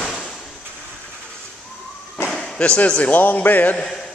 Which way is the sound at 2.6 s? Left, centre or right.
Left.